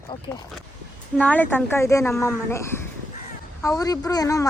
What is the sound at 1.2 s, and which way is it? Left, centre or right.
A woman's voice, centre.